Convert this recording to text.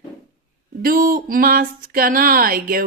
Do, must, can I go.